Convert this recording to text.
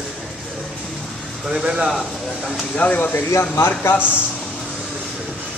Puedes ver la cantidad de baterías, marcas.